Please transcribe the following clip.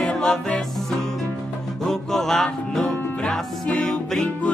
Pelo avesso, o colar no braço e o brinco.